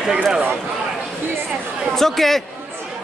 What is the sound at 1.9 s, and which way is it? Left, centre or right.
Speech, centre.